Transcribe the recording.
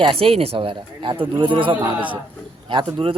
আসেই না সব এরা, এত দূরে দূরে সব দাঁড়িয়েছে, এত দূরে।